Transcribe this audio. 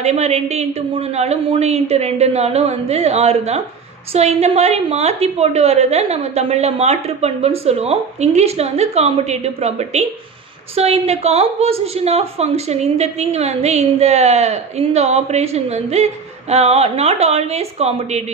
அதே மாதிரி 2 into 3னாலும் 3 into 2னாலும் வந்து 6 தான். ஸோ இந்த மாதிரி மாற்றி போட்டு வர்றதை நம்ம தமிழில் மாற்று பண்புன்னு சொல்லுவோம். இங்கிலீஷில் வந்து commutative property. So இந்த composition of function இந்த திங் வந்து இந்த ஆப்ரேஷன் வந்து not always commutative.